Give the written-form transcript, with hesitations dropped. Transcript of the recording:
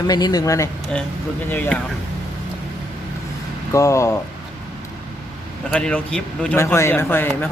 ไม่นิดนึงแล้วเนี่ย เออลุ้นกันยาว ก็ ๆไม่ค่อยได้ลงคลิปดู ไม่ค่อยไม่ค่อยไม่